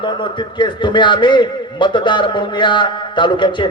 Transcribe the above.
तितकेच तुम्ही आम्ही मतदार म्हणून या तालुक्याचे.